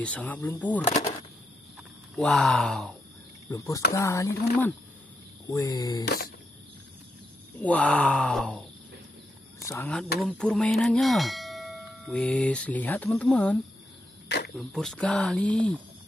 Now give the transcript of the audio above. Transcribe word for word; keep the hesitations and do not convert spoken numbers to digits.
Sangat berlumpur. Wow, lumpur sekali teman-teman. Wes. Wow, sangat berlumpur mainannya. Wes, lihat teman-teman. Lumpur sekali.